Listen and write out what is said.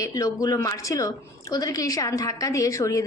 লোকগুলো মারছিল ওদেরকে ঈশান ধাক্কা দিয়ে সরিয়ে।